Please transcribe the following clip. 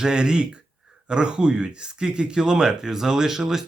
Вже рік рахують, скільки кілометрів залишилось.